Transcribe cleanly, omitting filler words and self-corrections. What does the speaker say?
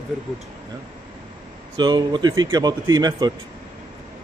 Very good. Yeah. So what do you think about the team effort?